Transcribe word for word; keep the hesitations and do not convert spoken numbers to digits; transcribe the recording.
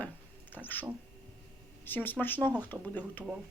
Так що всім смачного, хто буде готував.